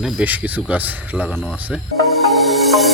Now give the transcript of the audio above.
বেশ কিছু গাছ লাগানো আছে।